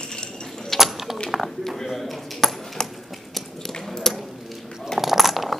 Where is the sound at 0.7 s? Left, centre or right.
Centre.